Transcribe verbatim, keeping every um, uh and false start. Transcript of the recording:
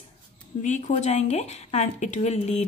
Weak हो जाएंगे and it will lead.